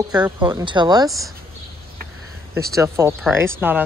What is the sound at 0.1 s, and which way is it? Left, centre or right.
Speech, centre.